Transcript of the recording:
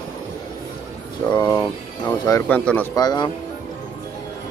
So, vamos a ver cuánto nos paga.